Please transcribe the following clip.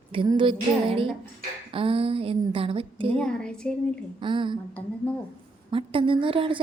ഇതെന്ത് പറ്റിയതാടി? ആ, എന്താണ് പറ്റിയത്? ഞായറാഴ്ച ആയിരുന്നില്ലേ? ആ. മട്ടൻ തിന്നതാ. മട്ടൻ തിന്ന ഒരാൾ.